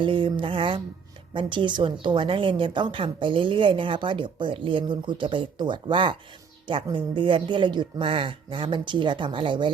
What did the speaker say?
ลืมนะคะ บัญชีส่วนตัวนักเรียนยังต้องทำไปเรื่อยๆนะคะ เพราะเดี๋ยวเปิดเรียนคุณครูจะไปตรวจว่า จาก1เดือนที่เราหยุดมานะคะบัญชีเราทำอะไรไว้